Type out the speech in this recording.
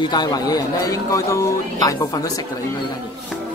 大圍嘅人咧，應該都大部分都識㗎啦，應該呢間嘢。